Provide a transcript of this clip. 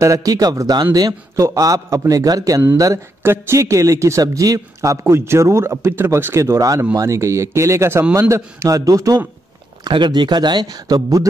तरक्की का वरदान दें, तो आप अपने घर के अंदर कच्चे केले की सब्जी आपको जरूर पितृपक्ष के दौरान मानी गई है। केले का संबंध दोस्तों अगर देखा जाए तो बुध